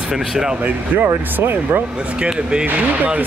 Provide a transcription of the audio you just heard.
Finish it out, baby. You're already sweating, bro. Let's get it, baby. I'm not as